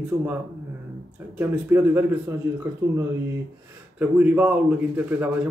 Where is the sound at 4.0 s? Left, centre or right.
Centre.